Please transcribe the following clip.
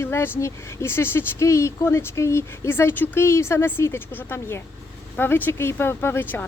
лежні, і шишечки, і конички, і зайчуки, і все на світечку, що там є. Павичики і павичата.